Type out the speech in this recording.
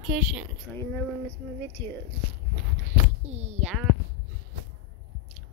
So you never miss my videos. Yeah.